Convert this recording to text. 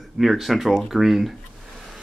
New York Central green.